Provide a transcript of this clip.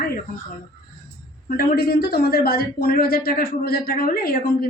এরকম পলক। মোটামুটি কিন্তু তোমাদের বাজেট 15,000 টাকা 16,000 টাকা হলে এরকম।